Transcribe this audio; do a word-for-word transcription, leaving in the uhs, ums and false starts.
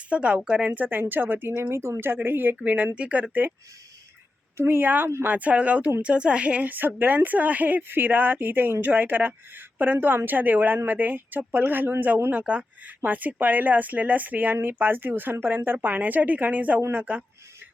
गावकऱ्यांचं त्यांच्या वतीने मी तुमच्याकडे ही एक विनंती करते. तुम्ही या, माचाळगाव तुमचंच आहे, सगळ्यांचं आहे, फिरा, तिथे एन्जॉय करा, परंतु आमच्या देवळांमध्ये चप्पल घालून जाऊ नका. मासिक पाळीला असलेल्या स्त्रियांनी पाच दिवसांपर्यंत पाण्याच्या ठिकाणी जाऊ नका.